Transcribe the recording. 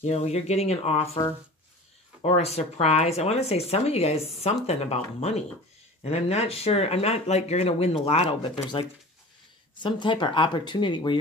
You know, you're getting an offer or a surprise. I want to say some of you guys, something about money. And I'm not sure, I'm not like you're going to win the lotto, but there's like some type of opportunity where